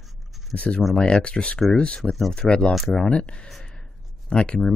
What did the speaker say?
This is one of my extra screws with no threadlocker on it. I can